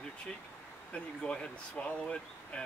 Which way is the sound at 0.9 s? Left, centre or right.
Centre.